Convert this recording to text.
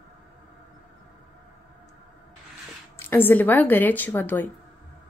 Заливаю горячей водой.